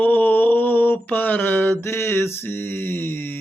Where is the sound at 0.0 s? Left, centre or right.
Left.